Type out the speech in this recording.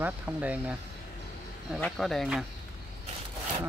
iPad không đèn nè, iPad có đèn nè.